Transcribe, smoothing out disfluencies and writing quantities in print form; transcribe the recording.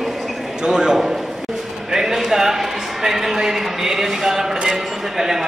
चलो जाओ। ट्रायंगल का, इस ट्रायंगल का यदि हमें एरिया निकालना पड़ जाए तो सबसे पहले हमारे।